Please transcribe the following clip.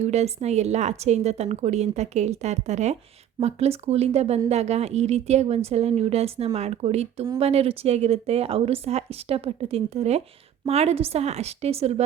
ನೂಡಲ್ಸ್ನ ಎಲ್ಲ ಆಚೆಯಿಂದ ತಂದ್ಕೊಡಿ ಅಂತ ಕೇಳ್ತಾ ಇರ್ತಾರೆ. ಮಕ್ಕಳು ಸ್ಕೂಲಿಂದ ಬಂದಾಗ ಈ ರೀತಿಯಾಗಿ ಒಂದ್ಸಲ ನೂಡಲ್ಸ್ನ ಮಾಡಿಕೊಡಿ, ತುಂಬಾ ರುಚಿಯಾಗಿರುತ್ತೆ. ಅವರು ಸಹ ಇಷ್ಟಪಟ್ಟು ತಿಂತಾರೆ. ಮಾಡೋದು ಸಹ ಅಷ್ಟೇ ಸುಲಭ.